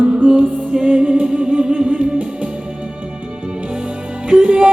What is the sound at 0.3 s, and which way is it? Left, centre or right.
Music, right.